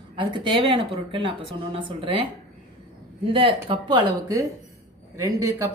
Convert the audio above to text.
அதுக்கு தேவையான பொருட்கள் நான் இப்போ சொன்னோன்னா சொல்கிறேன். இந்த கப்பு அளவுக்கு 2 கப்.